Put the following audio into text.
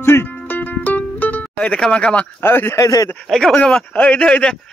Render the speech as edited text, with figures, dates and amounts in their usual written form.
おいで、 Come on, come on。おいで、おいで、おいで。はい、 come on, come on。おいで、おいで。